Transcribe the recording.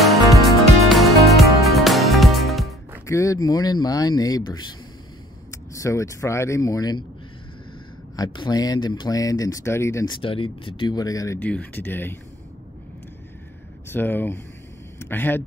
Good morning, my neighbors. So it's Friday morning. I planned and planned and studied and studied to do what I got to do today. So I had